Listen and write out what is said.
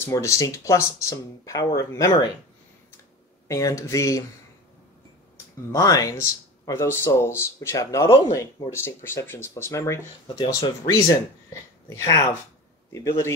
More distinct, plus some power of memory. And the minds are those souls which have not only more distinct perceptions plus memory, but they also have reason. They have the ability.